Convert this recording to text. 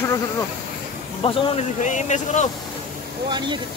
Bas ong ni, me se ko.